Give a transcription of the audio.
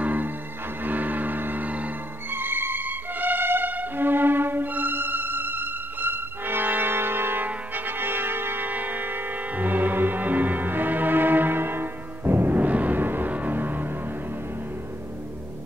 (no speech)